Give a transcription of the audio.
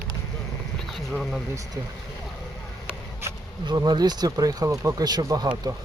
Журналісти. Журналістів приїхало поки що багато.